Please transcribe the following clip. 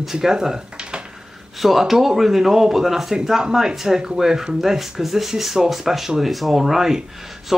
Together. So I don't really know, but then I think that might take away from this, because this is so special in its own right. So